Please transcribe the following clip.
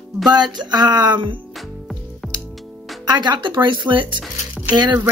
But I got the bracelet and a